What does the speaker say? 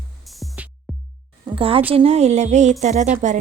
ಗಾಜಿನ ಇಲ್ಲವೇ ಈ ಥರದ.